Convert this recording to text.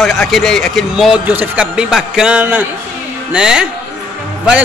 Aquele modo de você ficar bem bacana, né? Várias.